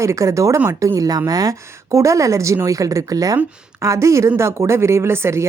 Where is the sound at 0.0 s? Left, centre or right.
Right.